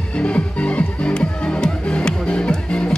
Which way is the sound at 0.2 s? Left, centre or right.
Left.